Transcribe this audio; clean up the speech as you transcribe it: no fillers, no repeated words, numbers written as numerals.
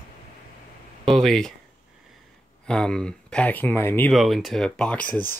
Slowly packing my amiibo into boxes.